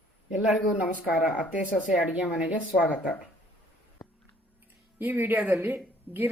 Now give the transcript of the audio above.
ಎಲ್ಲರಿಗೂ ನಮಸ್ಕಾರ. ಅತ್ತೆ ಸೊಸೆ ಅಡುಗೆ ಮನೆಗೆ ಸ್ವಾಗತ. ಈ ವಿಡಿಯೋದಲ್ಲಿ ಗೀ.